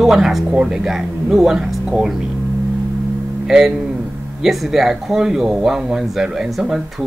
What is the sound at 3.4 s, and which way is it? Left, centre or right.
Speech, centre.